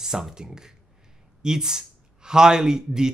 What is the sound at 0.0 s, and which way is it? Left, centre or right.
A man's voice, centre.